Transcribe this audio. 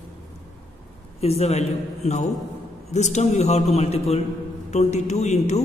This is the value. Now this term you have to multiple 22 into.